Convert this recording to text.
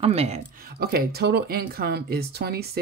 I'm mad. Okay, total income is